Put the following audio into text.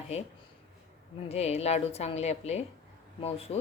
आहे, म्हणजे लाडू चांगले आपले मऊसूत.